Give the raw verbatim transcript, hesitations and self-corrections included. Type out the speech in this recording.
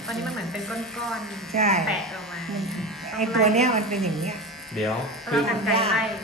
ตอนนี้มันเหมือนเป็นก้อนๆ ใช่ แปะลงมา ไอตัวเนี้ยมันเป็นอย่างเงี้ย เดี๋ยว คือ แล้วกันไกรไล่